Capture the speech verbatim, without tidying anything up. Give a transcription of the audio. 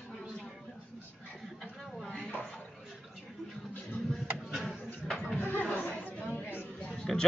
Good job.